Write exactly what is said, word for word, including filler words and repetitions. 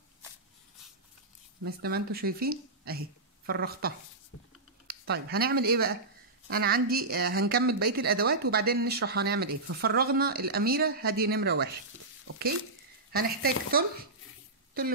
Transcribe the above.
مثل ما أنتم شايفين اهي فرغتها. طيب هنعمل إيه بقى؟ أنا عندي آه هنكمل بقية الأدوات وبعدين نشرح هنعمل إيه. ففرغنا الأميرة، هدي نمره واحد. okay، هنحتاج تل. تل.